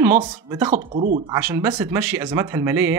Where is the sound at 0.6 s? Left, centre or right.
Right.